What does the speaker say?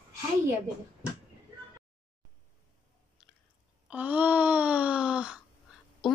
هيا بنا. آه.